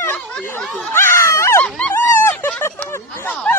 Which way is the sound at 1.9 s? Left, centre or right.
Left.